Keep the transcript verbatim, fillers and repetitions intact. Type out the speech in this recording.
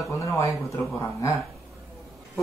வந்து வாங்கி கொடுத்துட போகிறாங்க.